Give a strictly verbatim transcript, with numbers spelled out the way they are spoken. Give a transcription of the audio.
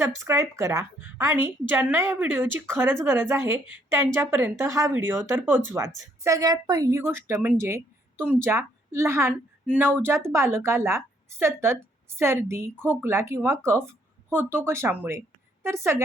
Subscribe करा आणि ज्यांना या व्हिडिओची खरंच गरज आहे त्यांच्यापर्यंत हा व्हिडिओ तर पोचवाच. सगळ्यात पहिली गोष्ट म्हणजे तुमच्या लहान नवजात बालकाला सतत सर्दी, खोकला किंवा कफ होतो कशामुळे? तर सगळ्यात